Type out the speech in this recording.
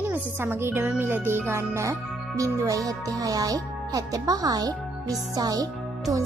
නිවස සමග ඉඩම මිලදී ගන්න 076 75 20.